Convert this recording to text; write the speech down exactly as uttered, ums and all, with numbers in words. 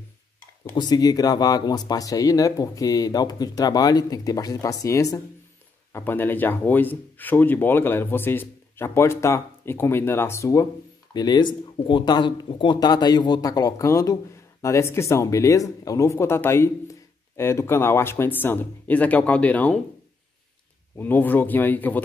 Eu consegui gravar algumas partes aí, né? Porque dá um pouquinho de trabalho, tem que ter bastante paciência. A panela de arroz, show de bola, galera. Vocês já podem estar encomendando a sua, beleza? O contato, o contato aí eu vou estar colocando na descrição, beleza? É o novo contato aí é, do canal Arte com Sandro. Esse aqui é o caldeirão, o novo joguinho aí que eu vou